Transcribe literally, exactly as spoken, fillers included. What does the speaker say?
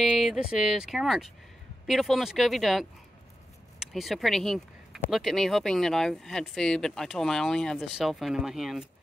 This is Karen Martz. Beautiful Muscovy duck. He's so pretty. He looked at me hoping that I had food, but I told him I only have this cell phone in my hand.